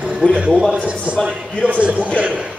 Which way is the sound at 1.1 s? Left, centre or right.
Right.